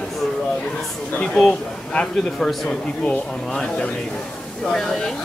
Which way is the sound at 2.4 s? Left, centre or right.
Centre.